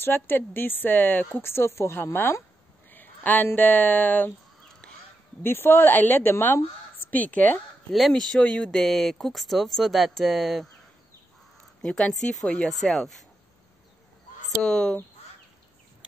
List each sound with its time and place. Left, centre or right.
0.0 s a woman's voice: left
1.4 s speech: left
4.8 s goose: centre
5.4 s a woman's voice: left
7.1 s speech: left
8.1 s speech: centre
8.7 s speech: centre
11.8 s speech: centre
14.6 s speech: centre